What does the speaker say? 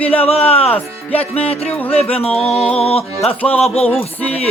Біля вас 5 метрів в глибину, та слава Богу, всі.